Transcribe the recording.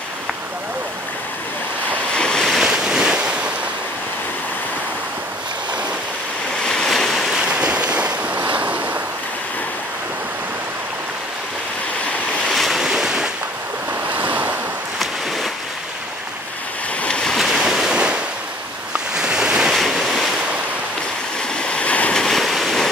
(no speech)